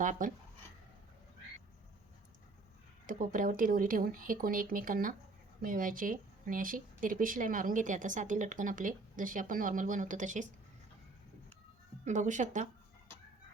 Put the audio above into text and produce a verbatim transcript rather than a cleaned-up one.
आपण तर कोपऱ्यावरती दोरी ठेवून हे कोणी एकमेकांना मिळवायचे आणि अशी तिरपी शिलाई मारून घेते. आता साधी लटकन आपले जसे आपण नॉर्मल बनवतो तसेच बघू शकता.